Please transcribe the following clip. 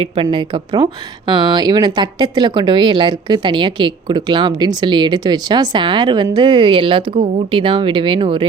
பண்ணதுக்கப்புறம் இவனை தட்டத்தில் கொண்டு போய் எல்லாருக்கும் தனியாக கேக் கொடுக்கலாம் அப்படின்னு சொல்லி எடுத்து வச்சா, சார் வந்து எல்லாத்துக்கும் ஊட்டி தான் விடுவேன்னு ஒரு